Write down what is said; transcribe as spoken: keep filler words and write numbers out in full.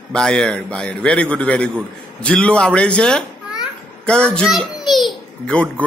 Bayad, Bayad. Very good, very good. જિલ્લો આવડે છે? કયો જિલ્લો? Good good.